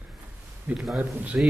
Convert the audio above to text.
Mit Leib und Seele.